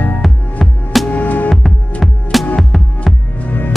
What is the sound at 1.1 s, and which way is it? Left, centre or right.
Music, left.